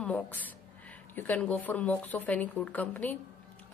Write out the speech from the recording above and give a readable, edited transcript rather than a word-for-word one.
Mocks. You can go for mocks of any good company.